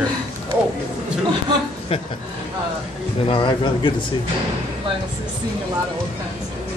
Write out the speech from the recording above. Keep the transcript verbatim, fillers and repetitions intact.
Oh, Been all right, brother. Good to see you. Lionel's seeing a lot of old friends.